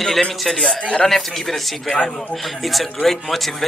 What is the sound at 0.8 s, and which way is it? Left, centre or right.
Speech, left.